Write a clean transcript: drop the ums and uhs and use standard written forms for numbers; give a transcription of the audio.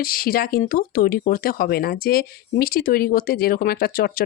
শিরা কিন্তু তৈরি করতে হবে না। যে মিষ্টি তৈরি করতে যেরকম একটা চটচটে।